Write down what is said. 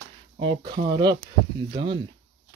All caught up and done.